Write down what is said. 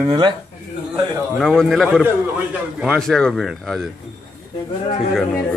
नबुझ्नेलाई नबुझ्नेलाई खुर हँसियाको बिँड। हजुर, ठिक गर्नुभएको।